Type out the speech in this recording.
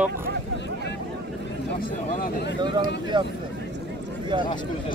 Yo'q.